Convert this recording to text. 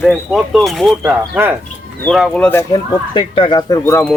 দেখেন কত মোটা, হ্যাঁ, গোড়াগুলো দেখেন, প্রত্যেকটা গাছের গোড়া।